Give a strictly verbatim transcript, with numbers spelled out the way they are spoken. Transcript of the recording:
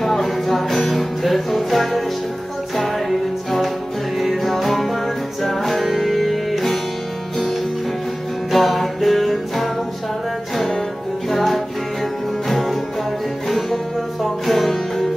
เข้าใจเธอเข้าใจและฉันเข้าใจก็ทำให้เรามั่นใจ การเดินทางของฉันและเธอคือการเรียนรู้การเรียนรู้ของเราสองคนคือ